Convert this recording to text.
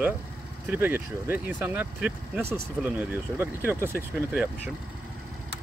Trip'e geçiyor ve insanlar trip nasıl sıfırlanıyor diye soruyor. Bakın 2.8 kilometre yapmışım.